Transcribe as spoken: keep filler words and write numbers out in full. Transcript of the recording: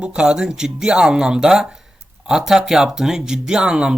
Bu kadın ciddi anlamda atak yaptığını, ciddi anlamda.